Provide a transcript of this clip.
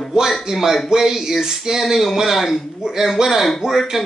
What in my way is standing, and when I work, I'm